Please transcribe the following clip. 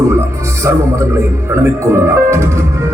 സർവ്വമതങ്ങളെയും പ്രണമിക്കുന്ന നാട്.